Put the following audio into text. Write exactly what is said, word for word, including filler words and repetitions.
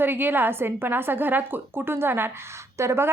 जरी गेला असेल पण असा घरात कु कुठून जाणार? तर बघा.